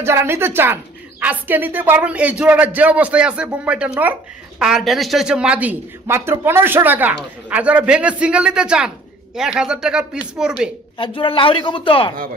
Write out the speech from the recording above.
যারা নিতে চান আজকে নিতে পারবেন। এই জোড়াটা যে অবস্থায় আছে, বোম্বাইটা নর আর ড্যানিশটা হচ্ছে মাদি, মাত্র 1500 টাকা। আর যারা ভেঙে সিঙ্গেল নিতে চান 1000 টাকা পিস পড়বে। এক জোড়া লাহোরি কবুতর।